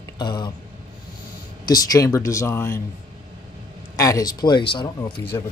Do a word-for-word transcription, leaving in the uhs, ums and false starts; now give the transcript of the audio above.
uh, this chamber design at his place. I don't know if he's ever